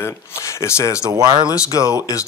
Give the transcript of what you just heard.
It says the Wireless Go is